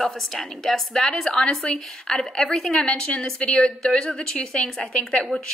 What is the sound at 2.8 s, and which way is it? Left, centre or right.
A woman's voice, left.